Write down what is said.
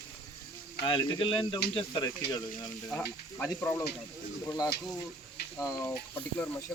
ఆ electrical line down చేస్తారు SC గారు కావాలంటే. అది ప్రాబ్లం కాదు. ఇప్పుడు నాకు ఒక పర్టికులర్ మెషర్.